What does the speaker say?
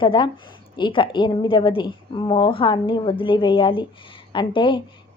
కదా. ఇక ఎనిమిదవది, మోహాన్ని వదిలివేయాలి. అంటే.